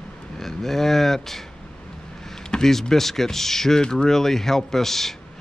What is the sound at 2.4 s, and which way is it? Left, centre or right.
Speech, centre.